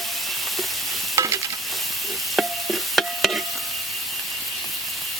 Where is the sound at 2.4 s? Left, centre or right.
Centre.